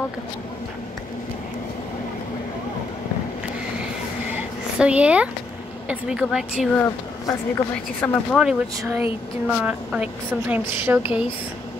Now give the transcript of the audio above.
So yeah, as we go back to summer party, which I did not like sometimes showcase.